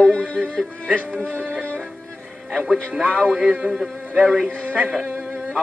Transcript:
Owes its existence to Pittsburgh, and which now is in the very center.